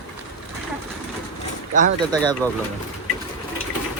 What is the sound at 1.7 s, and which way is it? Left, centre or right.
Speech, centre.